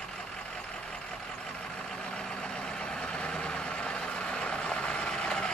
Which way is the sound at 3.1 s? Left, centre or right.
Left.